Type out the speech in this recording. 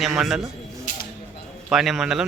మండలం, పాణ్యం మండలం.